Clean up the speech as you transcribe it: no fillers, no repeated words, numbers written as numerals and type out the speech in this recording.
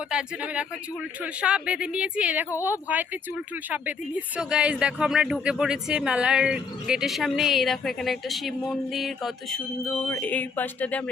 তার জন্য আমি দেখো চুল টুল সব বেঁধে নিয়েছি। এই দেখো, ও ভয়তে চুল টুল সব বেঁধে নিয়েছি। তো গাইজ দেখো, আমরা ঢুকে পড়েছি মেলার গেটের সামনে। এই দেখো, এখানে একটা শিব মন্দির, কত সুন্দর। এই পাশটাতে আমরা।